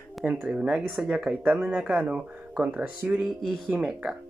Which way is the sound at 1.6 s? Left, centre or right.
Centre.